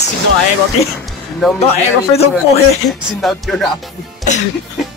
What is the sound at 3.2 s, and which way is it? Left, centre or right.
Speech, centre.